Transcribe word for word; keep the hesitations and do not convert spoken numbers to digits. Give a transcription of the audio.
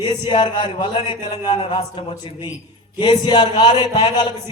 కేసీఆర్ గారి వల్లనే తెలంగాణ రాష్ట్రం వచ్చింది. కేసీఆర్ గారే త్యాగాలకు.